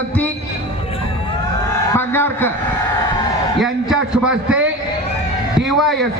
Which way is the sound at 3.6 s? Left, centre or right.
Centre.